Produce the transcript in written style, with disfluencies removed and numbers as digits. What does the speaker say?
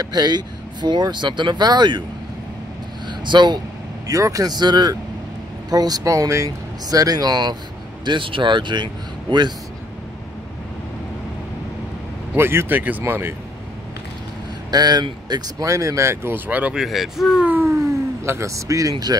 Pay for something of value. So you're considered postponing, setting off, discharging with what you think is money. And explaining that goes right over your head like a speeding jet.